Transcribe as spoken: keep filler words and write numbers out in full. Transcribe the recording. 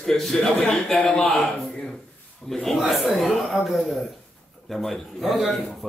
Cause shit, I'm gonna eat that alive. I'm gonna eat that What I say? alive. Okay, okay. That might. Okay.